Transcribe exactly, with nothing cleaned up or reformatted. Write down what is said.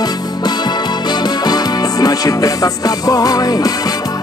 Значит, это с тобой.